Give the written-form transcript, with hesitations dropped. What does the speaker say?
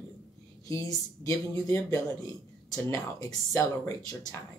He's giving you the ability to now accelerate your time.